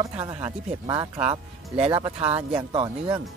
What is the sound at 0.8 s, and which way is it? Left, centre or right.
Speech, centre.